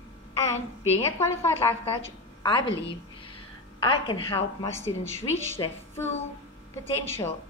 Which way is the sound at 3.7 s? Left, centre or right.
Centre.